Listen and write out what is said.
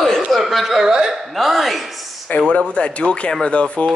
Looks like a French fry, right? Nice. Hey, what up with that dual camera though, fool?